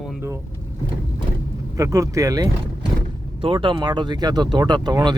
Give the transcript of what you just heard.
ಒಂದು ಪ್ರಕೃತಿಯಲ್ಲಿ ತೋಟ ಮಾಡೋದಕ್ಕೆ ಅಥವಾ ತೋಟ ತೊಗೊಳೋದಕ್ಕೆ.